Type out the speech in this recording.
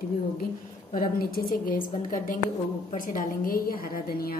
भी होगी। और अब नीचे से गैस बंद कर देंगे और ऊपर से डालेंगे ये हरा धनिया।